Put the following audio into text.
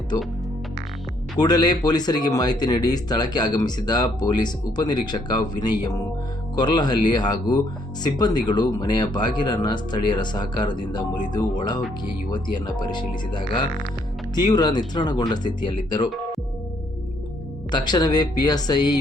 ಕೂಡಲೇ ಪೊಲೀಸರಿಗೆ ಮಾಹಿತಿ ನೀಡಿ ಸ್ಥಳಕ್ಕೆ ಆಗಮಿಸಿದ ಪೊಲೀಸ್ ಉಪನಿರೀಕ್ಷಕ ವಿನಯ್ ಎಂ ಕೊರ್ಲಹಳ್ಳಿ ಹಾಗೂ ಸಿಬ್ಬಂದಿಗಳು ಮನೆಯ ಬಾಗಿಲನ್ನು ಸ್ಥಳೀಯರ ಸಹಕಾರದಿಂದ ಮುರಿದು ಒಳಹೊಕ್ಕಿ ಯುವತಿಯನ್ನು ಪರಿಶೀಲಿಸಿದಾಗ ತೀವ್ರ ನಿತ್ರಾಣಗೊಂಡ ಸ್ಥಿತಿಯಲ್ಲಿದ್ದರು. ತಕ್ಷಣವೇ ಪಿಎಸ್ಐ.